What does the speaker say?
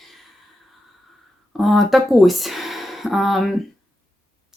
Так ось.